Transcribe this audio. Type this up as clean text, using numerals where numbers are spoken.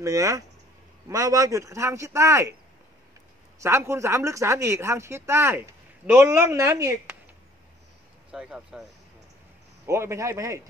เหนือ มาวางจุดทางทิศใต้3 คูณ 3ลึก3อีกทางทิศใต้ โดนร่องน้ำอีก ใช่ครับใช่ โอ้ยไม่ใช่ไม่ใช่